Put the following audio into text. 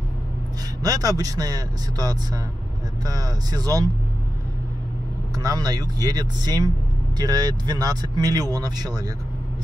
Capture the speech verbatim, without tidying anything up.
Но это обычная ситуация. Это сезон. К нам на юг едет семь-двенадцать миллионов человек.